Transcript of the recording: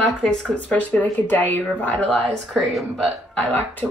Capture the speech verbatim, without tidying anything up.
I like this because it's supposed to be like a day revitalized cream, but I like to